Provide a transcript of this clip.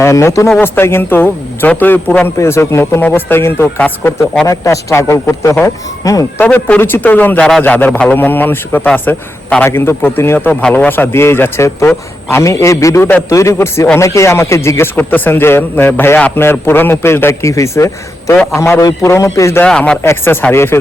নতুন অবস্থায় কিন্তু যতই পুরান পেজ হোক, নতুন অবস্থায় কিন্তু কাজ করতে অনেকটা স্ট্রাগল করতে হয়। তবে পরিচিতজন যারা, যাদের ভালো মন মানসিকতা আছে, তারা কিন্তু প্রতিনিয়ত ভালোবাসা দিয়েই যাচ্ছে। তো আমি এই ভিডিওটা তৈরি করছি, অনেকেই আমাকে জিজ্ঞেস করতেছেন যে ভাইয়া আপনার পুরানো পেজটা কি হয়েছে। তো আমার ওই পুরনো পেজটা আমার অ্যাক্সেস হারিয়ে।